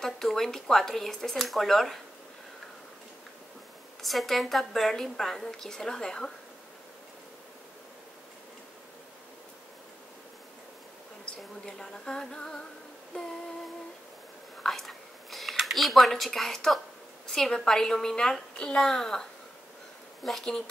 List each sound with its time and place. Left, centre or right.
0.0 s a woman's voice: centre
4.0 s a woman's voice: centre
11.6 s a sound: centre
13.1 s humming: centre
14.6 s a sound: centre
17.3 s a woman's voice: centre
20.2 s a woman's voice: centre